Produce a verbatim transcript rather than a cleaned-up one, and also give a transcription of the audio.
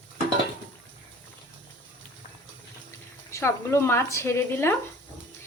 সবগুলো মাছ ছেড়ে দিলাম।